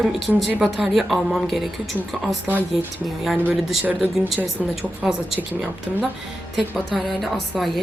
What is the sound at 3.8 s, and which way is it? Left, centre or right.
Speech, right.